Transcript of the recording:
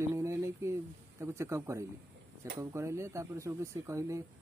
ନେଇ କି ତାକୁ ଚେକଅପ୍ କରାଇଲି। ଚେକଅପ୍ କରାଇଲେ, ତାପରେ ସେଇଠୁ ସେ କହିଲେ।